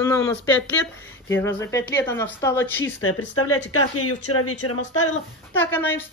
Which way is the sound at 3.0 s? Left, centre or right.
Left.